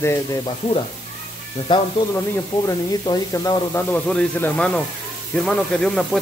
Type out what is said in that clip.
De basura. Estaban todos los niños pobres, niñitos ahí que andaban rondando basura. Y dice el hermano, mi hermano, que Dios me ha puesto.